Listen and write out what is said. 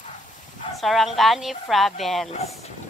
Sarangani Province.